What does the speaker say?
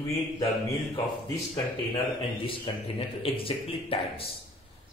The milk of this container and this container exactly times.